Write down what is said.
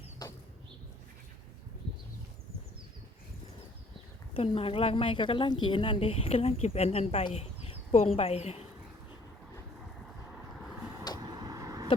ต้นหมากรากไม้ก็กำลังกี่อันนั้นเด้กำลังกี่อันนั้นใบโป่งใบ